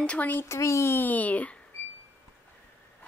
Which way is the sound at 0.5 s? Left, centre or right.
Left.